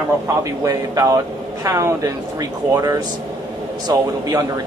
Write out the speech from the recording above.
Will probably weigh about 1.75 pounds, so it'll be under a